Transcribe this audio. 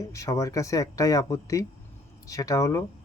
সবার কাছে একটাই আপত্তি, সেটা হলো।